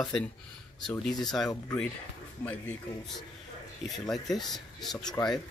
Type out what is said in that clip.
Nothing. So this is how I upgrade my vehicles. If you like this, subscribe.